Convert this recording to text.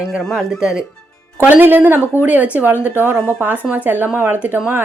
பயங்கரமாக அழுதுட்டாரு. குழந்தையிலேருந்து நம்ம கூடயே வச்சு வளர்ந்துட்டோம், ரொம்ப பாசமாக செல்லமாக வளர்த்துட்டோமா.